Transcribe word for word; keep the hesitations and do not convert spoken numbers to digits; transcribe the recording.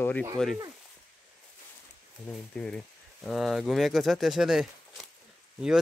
वरिपरि तिमीहरू घुमेको छ। त्यसैले यो।